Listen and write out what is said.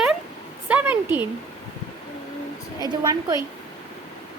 17। এই যে ওয়ান কই?